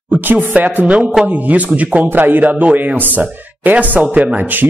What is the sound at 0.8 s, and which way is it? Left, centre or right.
A man's voice, right.